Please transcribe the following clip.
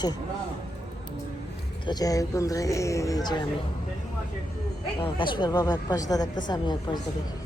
তো যাই হোক বন্ধুরা, এই যে আমি কাশ্মীর বাবা এক পাশ দা দেখতেছে, আমি এক পাশ দা দেখি।